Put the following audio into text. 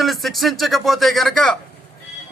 శిక్షించకపోతే గనక.